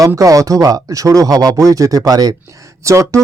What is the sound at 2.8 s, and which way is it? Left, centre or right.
Speech, right.